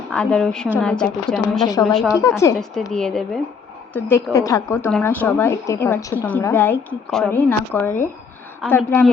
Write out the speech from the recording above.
আদা রসুন আছে কুচানো, সেগুলো সব আস্তে আস্তে দিয়ে দেবে। তো দেখতে থাকো তোমরা সবাই, এবার কি কি দেয়, কি করে না করে। তারপরে আমি।